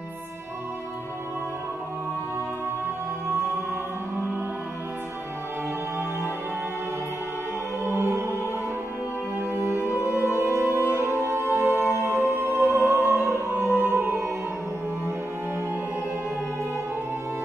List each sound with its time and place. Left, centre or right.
7.8 s music: right
9.4 s music: right